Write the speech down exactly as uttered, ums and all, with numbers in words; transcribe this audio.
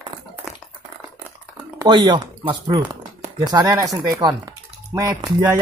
Oh iya, Mas Bro. Biasanya nek sing tekon media.